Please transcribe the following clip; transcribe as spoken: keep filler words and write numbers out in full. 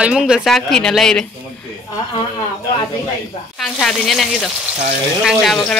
ꯏꯃꯨꯡꯗ ꯆꯥꯛ ꯊꯤꯅ ꯂꯩꯔꯦ। ꯈꯥꯡ ꯁꯥꯗꯤꯅꯦ ꯅꯪꯒꯤꯗꯣ ꯈꯥꯡ ꯁꯥꯕ ꯈꯔ।